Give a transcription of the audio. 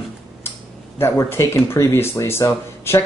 that were taken previously. So check